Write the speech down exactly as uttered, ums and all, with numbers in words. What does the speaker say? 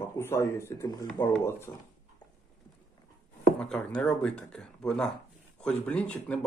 Покусаю, если ты будешь баловаться. Макар, не роби таке, бо на, хоч блінчик не.